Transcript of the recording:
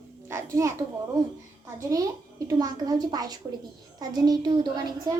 তার জন্য এত গরম, তার জন্যে একটু মাকে ভাবছি পায়েস করে দিই, তার জন্য একটু দোকানে গেছিলাম।